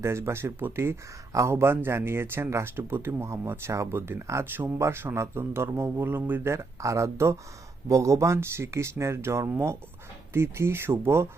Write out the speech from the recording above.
দেশবাসীর প্রতি আহ্বান জানিয়েছেন রাষ্ট্রপতি মোহাম্মদ শাহাবুদ্দিন। আজ সোমবার সনাতন ধর্মাবলম্বীদের আরাধ্য ভগবান শ্রীকৃষ্ণের জন্মতিথি শুভ।